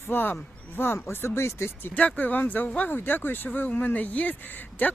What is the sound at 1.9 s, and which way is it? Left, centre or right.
Speech, left.